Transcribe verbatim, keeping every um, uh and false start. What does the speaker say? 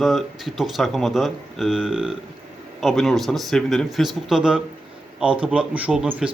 TikTok sayfama da e, abone olursanız sevinirim. Facebook'ta da alta bırakmış olduğum Facebook